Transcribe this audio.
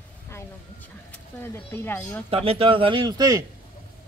Ay, no, mucha. Solo de pila a Dios. ¿También te va a salir usted?